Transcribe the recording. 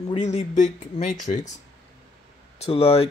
Really big matrix to like